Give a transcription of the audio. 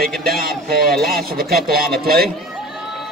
Taken down for a loss of a couple on the play.